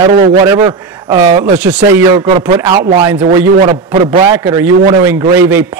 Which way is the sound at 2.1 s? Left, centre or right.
Centre.